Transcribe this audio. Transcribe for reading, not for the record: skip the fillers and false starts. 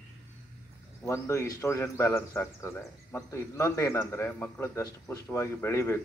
ಒಂದು oestrogen balance ಆಗ್ತದೆ. ಮತ್ತು ಇನ್ನೊಂದೇನೆಂದರೆ ಮಕ್ಕಳು ದಷ್ಟಪುಷ್ಟವಾಗಿ ಬೆಳಿಬೇಕು.